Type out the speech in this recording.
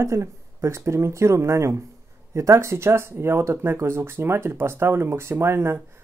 Поэкспериментируем на нем. Итак, сейчас я вот этот нековый звукосниматель поставлю максимально